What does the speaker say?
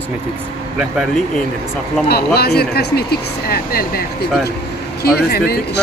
Cosmetics. Rəhbərliyi eynidir. Satılan mallar Lazer eynidir. Cosmetics, hə, bəli, bayaq dedik. Bəli. Ki, həmin